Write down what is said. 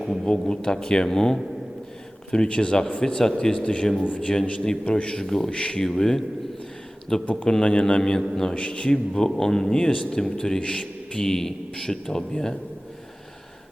Ku Bogu takiemu, który cię zachwyca, ty jesteś Jemu wdzięczny i prosisz Go o siły do pokonania namiętności, bo On nie jest tym, który śpi przy tobie.